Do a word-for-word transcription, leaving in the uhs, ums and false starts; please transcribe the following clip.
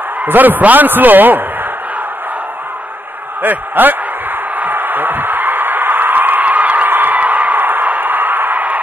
ఒకసారి ఫ్రాన్స్లో ఏ, ఏ.